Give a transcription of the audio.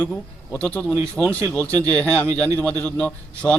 অথচ উনি সহনশীল বলছেন যে হ্যাঁ, আমি জানি তোমাদের জন্য।